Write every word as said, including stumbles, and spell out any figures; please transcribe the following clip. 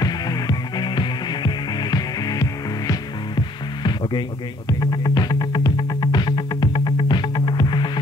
Ok.